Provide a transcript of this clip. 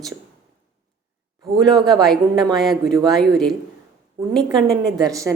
ഭൂലോക വൈകുണ്ഠമായ ഗുരുവായൂരിൽ ഉണ്ണിക്കണ്ണന്റെ ദർശനം.